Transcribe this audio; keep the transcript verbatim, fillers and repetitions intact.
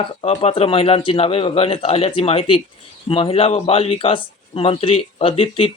अपात्र महिलांची नावे वगळण्यात आल्याची माहिती महिला व बाल विकास मंत्री अदिती.